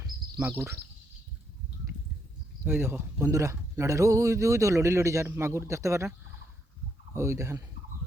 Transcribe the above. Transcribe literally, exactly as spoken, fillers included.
মাগুর। ওই দেখো বন্ধুরা, লড়ে, ওই ওই দেখো, লড়ি লড়ি যার মাগুর, দেখতে পারা? ওই দেখেন।